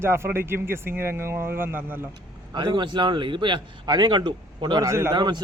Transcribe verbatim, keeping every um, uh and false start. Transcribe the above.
Jafar ഇടുക്കിയും kissing രംഗങ്ങൾ വന്നായിരുന്നല്ലോ. അതെനിക്ക് മനസ്സിലാവണല്ലോ. ഇതിപ്പോ ഞാൻ- അതേ കണ്ടു കൊണ്ടുവരാം. അതെന്താണ് മനസ്സിലാ.